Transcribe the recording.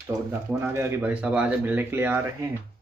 तो उनका फ़ोन आ गया कि भाई साहब आज मिलने के लिए आ रहे हैं।